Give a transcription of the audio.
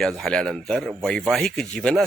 झाल्यानंतर वैवाहिक जीवना.